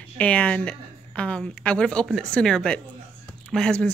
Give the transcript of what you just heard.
And I would have opened it sooner, but my husband's